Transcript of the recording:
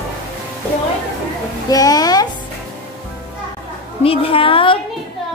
Yes? Need help?